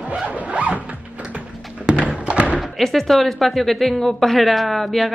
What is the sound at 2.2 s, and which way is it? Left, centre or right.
Thump, right.